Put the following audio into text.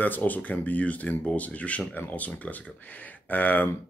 That also can be used in both Egyptian and also in classical.